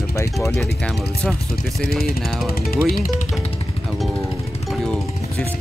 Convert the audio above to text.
बाइकको अलिअलि कामहरू छ। सो त्यसैले now I'm going. अब यो।